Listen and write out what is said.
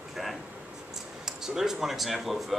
Okay? So there's one example of